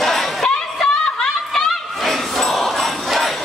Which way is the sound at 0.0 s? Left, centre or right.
Centre.